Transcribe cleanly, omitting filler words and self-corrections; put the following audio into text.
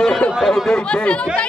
Eu deitei.